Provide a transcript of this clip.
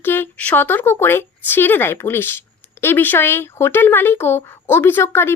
সতর্ক করে ছেড়ে দেয় পুলিশ। এ বিষয়ে হোটেল মালিক ও অভিযোগকারী।